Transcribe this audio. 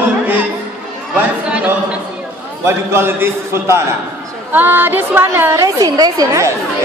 Is one spoon of what you call it, this sultana. This one raisin, raisin, huh? Yes.